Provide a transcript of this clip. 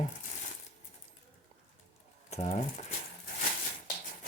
Так.